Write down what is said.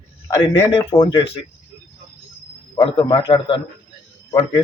అని నేనే ఫోన్ చేసి వాళ్ళతో మాట్లాడతాను. వాళ్ళకి.